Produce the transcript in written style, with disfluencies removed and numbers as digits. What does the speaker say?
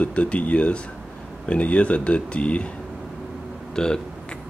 To 30 years, when the ears are dirty, the